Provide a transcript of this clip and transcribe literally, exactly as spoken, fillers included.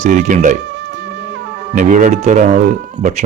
സ്വീകരിക്കുകയുണ്ടായി. നബിയുടെ അടുത്തൊരാൾ ഭക്ഷണം.